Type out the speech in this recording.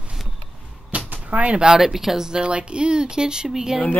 Crying about it because they're like, ew, kids should be getting.